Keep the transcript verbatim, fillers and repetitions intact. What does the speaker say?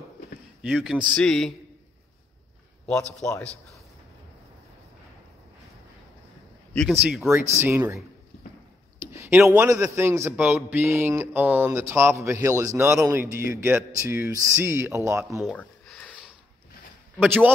You can see lots of flies. You can see great scenery. You know, one of the things about being on the top of a hill is not only do you get to see a lot more, but you also